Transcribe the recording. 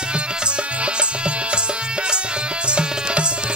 (no speech)